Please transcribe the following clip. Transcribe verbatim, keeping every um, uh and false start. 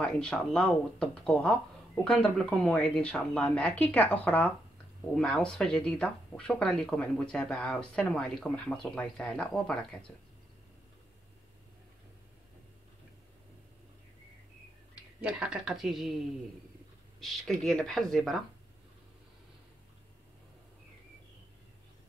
ان شاء الله وتطبقوها، وكنضرب لكم موعد ان شاء الله مع كيكة أخرى ومع وصفه جديدة. وشكرا لكم على المتابعة، والسلام عليكم ورحمة الله تعالى وبركاته. هي الحقيقة تيجي الشكل ديالها بحال الزبره.